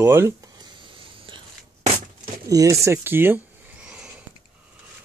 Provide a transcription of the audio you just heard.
Óleo. E esse aqui.